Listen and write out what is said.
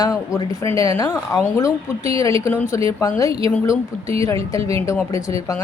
ஒரு டிஃப்ரெண்ட் என்னென்னா, அவங்களும் புத்துயிர் அளிக்கணும்னு சொல்லியிருப்பாங்க, இவங்களும் புத்துயிர் அளித்தல் வேண்டும் அப்படின்னு சொல்லியிருப்பாங்க.